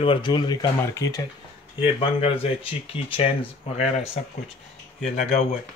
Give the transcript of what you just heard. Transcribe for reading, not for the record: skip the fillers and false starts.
Silver jewellery का market है। ये बंगल्स है, चीकी चैन्स वगैरह सब कुछ ये लगा हुआ है।